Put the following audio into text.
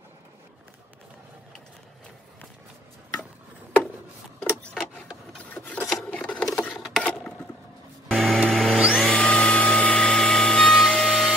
(no speech)